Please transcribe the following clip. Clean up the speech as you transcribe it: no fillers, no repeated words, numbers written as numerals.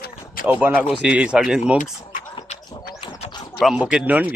Kauban ako si Sergeant Mogs from Bukidnon.